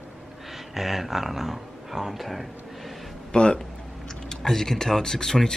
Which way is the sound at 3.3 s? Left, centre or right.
Left.